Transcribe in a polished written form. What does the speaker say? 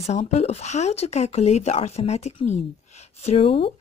Example of how to calculate the arithmetic mean through